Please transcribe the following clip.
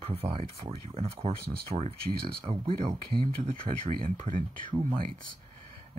Provide for you. And of course, in the story of Jesus, a widow came to the treasury and put in 2 mites.